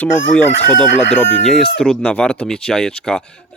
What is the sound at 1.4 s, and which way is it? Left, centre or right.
Speech, centre.